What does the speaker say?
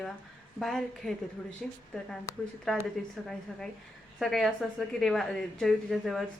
बाहेर खेळते थोडीशी, तर कारण थोडीशी त्रास देते सकाळी सकाळी. सकाळी असं असं की रेवा जयू तिच्या जवळच.